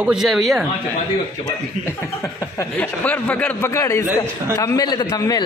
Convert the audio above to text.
कुछ जाए भैया। चपाती चपाती। पकड़ पकड़ पकड़, इसका थंबनेल है तो थंबनेल।